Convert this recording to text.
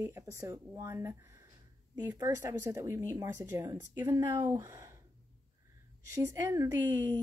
Episode 1, the first episode that we meet Martha Jones, even though she's in the